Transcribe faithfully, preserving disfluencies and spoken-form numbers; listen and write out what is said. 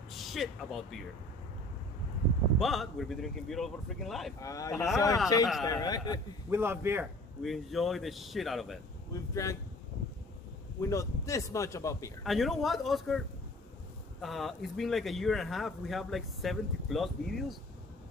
Shit about beer. But we'll be drinking beer all our freaking life. Ah, you saw it change there, right? We love beer. We enjoy the shit out of it. We've drank, we know this much about beer. And you know what, Oscar? Uh, it's been like a year and a half. We have like seventy plus videos.